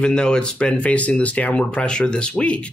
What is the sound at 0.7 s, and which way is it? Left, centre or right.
Speech, left.